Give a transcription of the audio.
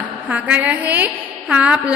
हा काय आहे? हा आपला.